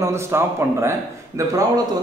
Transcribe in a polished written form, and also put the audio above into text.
வந்து ஸ்டாப் பண்ணுறேன். இந்த ப்ராப்ளத்தை.